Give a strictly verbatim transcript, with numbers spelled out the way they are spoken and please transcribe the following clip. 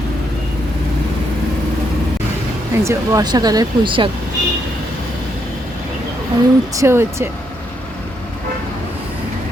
এই যে বর্ষাকালের পুঁই শাক, এই উচ্ছে হয়েছে।